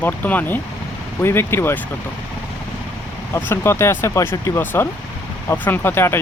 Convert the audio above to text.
বর্তমানে ওই ব্যক্তির বয়স কত? অপশন কতে আছে 65 বছর, অপশন খতে 28।